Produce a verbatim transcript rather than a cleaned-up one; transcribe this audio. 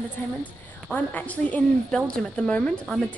Entertainment. I'm actually in Belgium at the moment. I'm